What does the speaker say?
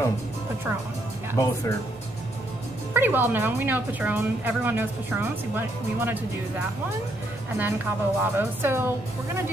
Patron. Yeah. Both are pretty well known. We know Patron. Everyone knows Patron, so we wanted to do that one. And then Cabo Wabo. So we're gonna do